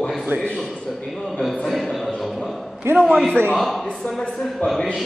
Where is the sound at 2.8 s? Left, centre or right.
Right.